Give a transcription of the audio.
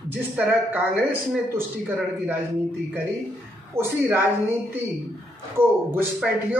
जिस तरह कांग्रेस ने तुष्टीकरण की राजनीति करी, उसी राजनीति को घुसपैठियों।